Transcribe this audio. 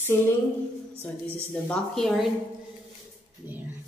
Ceiling. So this is the backyard. There.